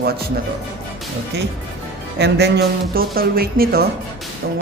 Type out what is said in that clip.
Watch na to. Okay? And then yung total weight nito, itong